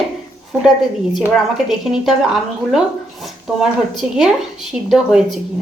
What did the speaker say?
ফুটাতে দিয়েছি। এবার আমাকে দেখে নিতে হবে আমগুলো তোমার হচ্ছে গিয়ে সিদ্ধ হয়েছে কিনা।